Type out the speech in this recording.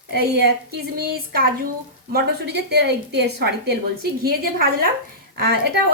এই কিশমিশ, কাজু, মটরশুঁটি যে তেল, সরি তেল বলছি, ঘিয়ে যে ভাজলাম, এটা।